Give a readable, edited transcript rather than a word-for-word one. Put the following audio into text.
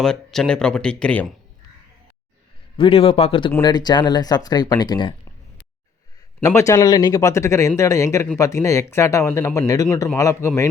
Chennai property கிரியம். வீடியோவை பார்க்குறதுக்கு முன்னாடி சேனலை சப்ஸ்கிரைப் பண்ணிக்கோங்க. நம்ம சேனலில் நீங்கள் பார்த்துட்டு இருக்கிற எந்த இடம் எங்கே இருக்குன்னு பார்த்தீங்கன்னா, எக்ஸாக்டாக வந்து நம்ம நெடுங்குன்றம் ஆலாப்புக்கு மெயின்.